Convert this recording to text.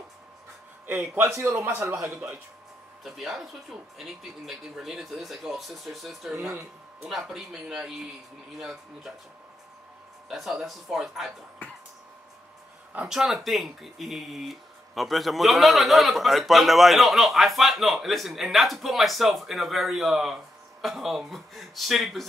¿Cuál ha sido lo más salvaje que tú has hecho? To be honest with you, anything like in related to this, like, oh, sister, sister, una prima y una muchacha. That's as far as I've gone. I'm trying to think. Y No pienses mucho. No, Hay par de vainas. No, I find no. Listen, and not to put myself in a very shitty position.